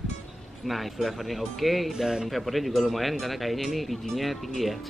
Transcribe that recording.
Nah, flavornya oke dan vapornya juga lumayan karena kayaknya ini PG-nya tinggi ya.